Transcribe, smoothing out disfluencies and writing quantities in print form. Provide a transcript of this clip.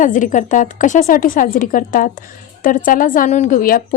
साजरी करतात, कशासाठी साजरी करतात, तर चला जाणून घेऊया.